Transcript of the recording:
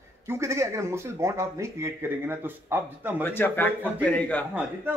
क्योंकि देखिए, अगर इमोशनल बॉन्ड आप नहीं क्रिएट करेंगे ना, तो आप जितना मर्जी बच्चा बैक फुट पे रहेगा। हाँ, जितना।